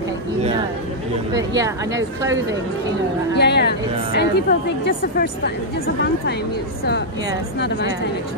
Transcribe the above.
You know. But yeah, I know clothing, you know. And people think just the first time, just a one time use. So it's not a one time actually.